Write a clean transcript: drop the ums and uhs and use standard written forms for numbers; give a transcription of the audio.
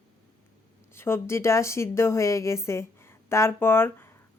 সবজিটা সিদ্ধ হয়ে গেছে। তারপর।